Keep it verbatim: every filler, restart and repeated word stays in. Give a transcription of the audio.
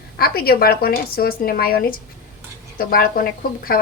આપી દો બાળકોને સોસ ને માયોનીઝ, તો બાળકોને ખૂબ ખાવા.